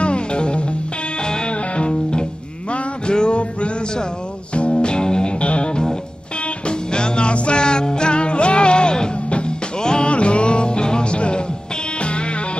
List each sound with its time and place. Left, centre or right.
0.0 s music: left
1.8 s music: left
4.6 s music: left
5.4 s music: left
6.9 s music: left
10.1 s music: left